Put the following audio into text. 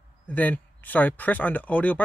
Then, press on the audio button.